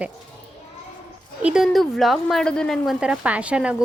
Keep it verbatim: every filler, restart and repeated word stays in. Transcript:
ಇದೊಂದು ವ್ಲಾಗ್ ಮಾಡೋದು ನನಗೊಂಥರ ಪ್ಯಾಷನ್ ಆಗೋ.